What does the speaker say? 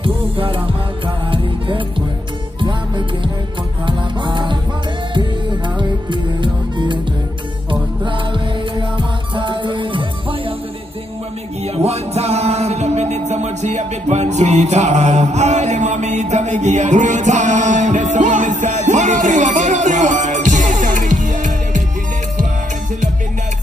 Tu cara más cara y que fue, ya me tienes contra la pared. Deja ver, pide, dos, pide tres. Otra vez llegamos hasta 10. Fire for the thing when me give her. One time. She loving it so much she have it pan Two time. I dem a meet and me give her three time. That's how me start. Mano arriba, mano arriba.